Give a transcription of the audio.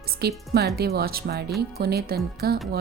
Skip ಮಾಡದೆ watch ಮಾಡಿ, ಕೊನೆ ತನಕ.